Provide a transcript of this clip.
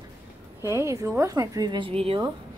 Okay, if you watch my previous video,